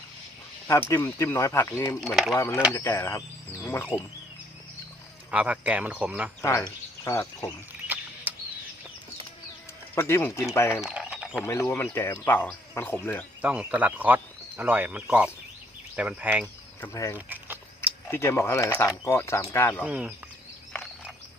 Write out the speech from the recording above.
ถ้าจิ้มจิ้มน้อยผักนี่เหมือนกับว่ามันเริ่มจะแก่แล้วครับมันขม เอาผักแก่มันขมเนาะ ใช่สลัดขม เมื่อกี้ผมกินไป ผมไม่รู้ว่ามันแก่หรือเปล่า มันขมเลยอะ ต้องสลัดคอสอร่อยมันกรอบ แต่มันแพง กำแพง พี่เกมบอกเท่าไหร่สามก้อนสามก้านเหรอ อืม